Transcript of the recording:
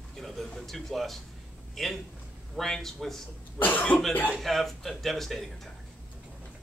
You know, the 2+ in ranks with shieldmen, they have a devastating attack.